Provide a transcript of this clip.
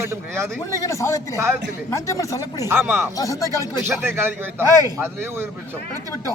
மட்டும் கிடையாது. உண்ணுகிற சாதத்திலே சாதத்திலே. நஞ்சமல் சொல்லக்கூடிய ஆமா. விஷத்தை கலக்கி விஷத்தை கலக்கி வைத்தார். ஏய். அதுலயே உயிர் பிடிச்சோம். பிடித்து விட்டோம்.